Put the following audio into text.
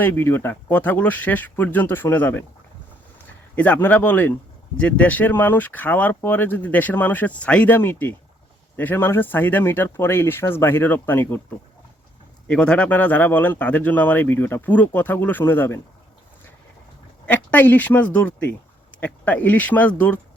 এই ভিডিওটা, কথাগুলো শেষ পর্যন্ত শুনে যাবেন। এই যে আপনারা বলেন যে দেশের মানুষ খাওয়ার পরে যদি দেশের মানুষের চাহিদা মিটে, দেশের মানুষের চাহিদা মিটার পরে ইলিশ মাছ বাহিরে রপ্তানি করতো, এই কথাটা আপনারা যারা বলেন তাদের জন্য আমার এই ভিডিওটা, পুরো কথাগুলো শুনে যাবেন। একটা ইলিশ মাছ ধরতে, একটা ইলিশ মাছ ধরতে।